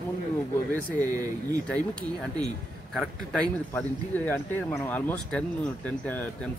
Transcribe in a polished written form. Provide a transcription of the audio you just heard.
వేసే ఈ టైంకి, అంటే కరెక్ట్ టైం ఇది 10 అంటే మనం ఆల్మోస్ట్ 10 10 10.